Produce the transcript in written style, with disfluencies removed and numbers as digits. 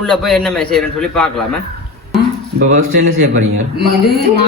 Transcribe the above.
உள்ள போய் என்ன செய்யறேன்னு சொல்லி பார்க்கலாமே. இப்போ ஃபர்ஸ்ட் என்ன செய்ய போறீங்க? இது.